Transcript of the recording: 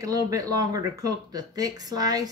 A little bit longer to cook the thick slice.